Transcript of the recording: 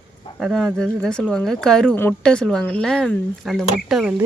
அதான் அது என்ன சொல்லுவாங்க, கரு முட்டை சொல்லுவாங்கள்ல, அந்த முட்டை வந்து.